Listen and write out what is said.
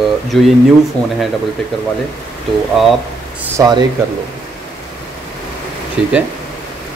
जो ये new phone है डबल टेकर वाले, तो आप सारे कर लो, ठीक है।